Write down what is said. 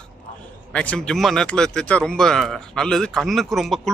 Maximum ஜும்மா நேரத்தில் தேய்ச்சா ரொம்ப நல்லது, கண்ணுக்கு ரொம்ப.